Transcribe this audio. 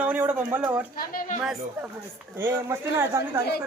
एवढं बोंबलल्यावर. मस्त मस्त. हे मस्ती नाही, चांगली तारीफ.